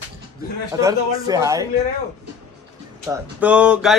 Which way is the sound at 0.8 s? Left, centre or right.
Centre.